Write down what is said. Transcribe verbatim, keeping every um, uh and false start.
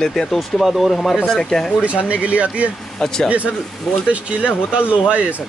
लेते हैं। तो उसके बाद और हमारे पास क्या क्या है? पूरी छानने के लिए आती है। अच्छा। ये सर बोलते स्टील है, होता लोहा है ये सर।